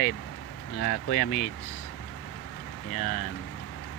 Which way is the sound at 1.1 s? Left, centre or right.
Left.